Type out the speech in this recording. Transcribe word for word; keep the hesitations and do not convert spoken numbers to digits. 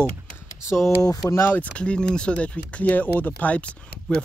So for now it's cleaning so that we clear all the pipes. We have.